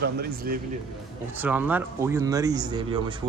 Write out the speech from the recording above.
Oturanlar izleyebiliyor. Oturanlar oyunları izleyebiliyormuş.